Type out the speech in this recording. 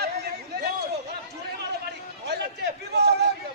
তুমি ভুলে যাচ্ছ, জোরে মারো বাড়ি, ভয় লাগছে।